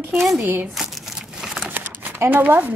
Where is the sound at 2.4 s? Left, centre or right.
Right.